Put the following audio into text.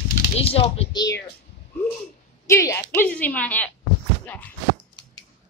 He's over there. Give me that. Let me see my hat.